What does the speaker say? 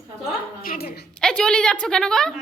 এই চলে যাচ্ছ কেন গো?